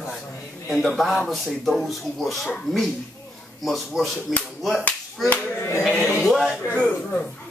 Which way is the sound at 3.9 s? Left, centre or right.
Centre.